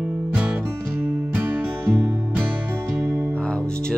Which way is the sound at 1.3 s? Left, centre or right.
Right.